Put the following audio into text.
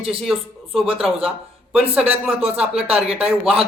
त्यांच्याशी सोबत राहू जा. पण सगळ्यात महत्त्वाचा आपलं टार्गेट आहे वाघ.